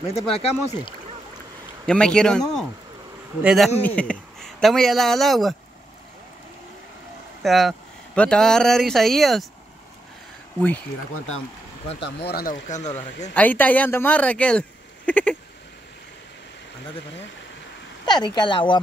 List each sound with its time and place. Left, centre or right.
0.0 s speech: left
1.9 s speech: centre
7.4 s speech: centre
12.3 s speech: left
13.3 s speech: centre
18.0 s speech: centre